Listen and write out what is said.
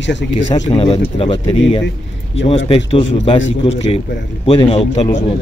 Que saquen la batería. Son aspectos básicos que pueden adoptar los